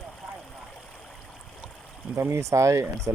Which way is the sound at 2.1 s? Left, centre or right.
Right.